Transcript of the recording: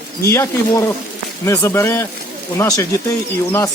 Ніякий ворог не забере у наших дітей і у нас.